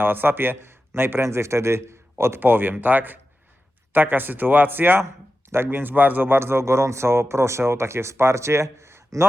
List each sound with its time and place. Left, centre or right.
0.0 s a man's voice: right
2.4 s speech: right
5.0 s a sound: right
5.6 s speech: right